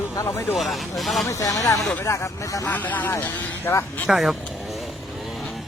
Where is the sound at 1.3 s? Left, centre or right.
Left.